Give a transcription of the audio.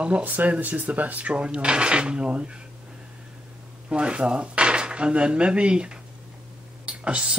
I'm not saying this is the best drawing you'll ever see in your life. Like that. And then maybe a